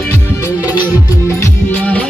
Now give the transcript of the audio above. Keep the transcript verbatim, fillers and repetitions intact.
রঙের দুনিয়া।